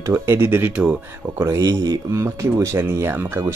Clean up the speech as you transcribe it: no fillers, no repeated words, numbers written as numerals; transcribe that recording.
Eddie Nderitu gũkorwo hihi makĩgucania makagucania.